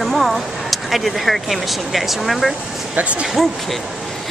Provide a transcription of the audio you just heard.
The mall, I did the hurricane machine, guys, remember? That's true, kid.